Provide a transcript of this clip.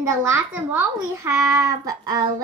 And the last of all, we have a